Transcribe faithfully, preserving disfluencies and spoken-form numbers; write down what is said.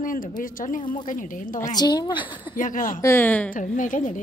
Nên tụi bây giờ này mua cái nhiều đến thôi. Chị mà. Dạ cái Ừ. Thử mấy cái nhiều.